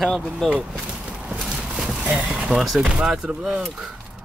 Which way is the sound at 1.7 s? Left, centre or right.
Centre.